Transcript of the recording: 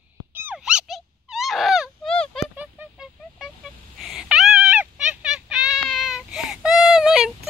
You hit me! Oh, my